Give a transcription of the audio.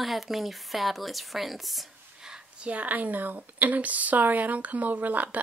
I have many fabulous friends. Yeah, I know. And I'm sorry I don't come over a lot, but